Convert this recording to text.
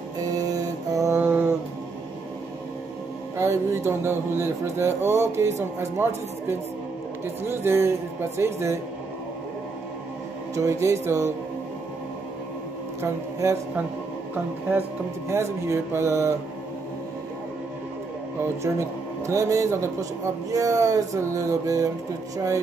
And I really don't know who did the first that. Okay, so as Martin gets loose there, but saves it. Joey Gaso come to pass him here, but oh, Jeremy Clemens, I'm gonna push it up just a little bit. I'm gonna try.